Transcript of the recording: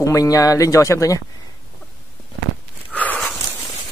Cùng mình lên giò xem thử nhé.